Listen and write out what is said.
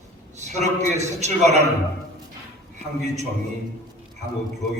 새롭게 새 출발하는 한기총이 한국교육.